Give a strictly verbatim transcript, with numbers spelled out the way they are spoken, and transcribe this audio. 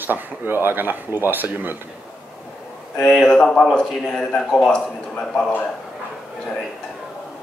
Yön aikana luvassa Jymyltä? Ei, otetaan pallot kiinni ja heitetään kovasti, niin tulee paloja ja se riittää.